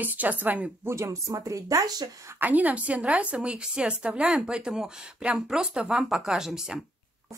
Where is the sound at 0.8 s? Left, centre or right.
Right.